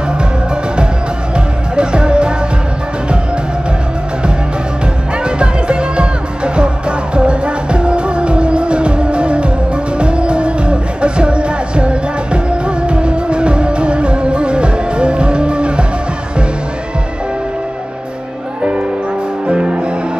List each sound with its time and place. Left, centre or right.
1.3 s music: right
5.2 s music: right
19.4 s music: right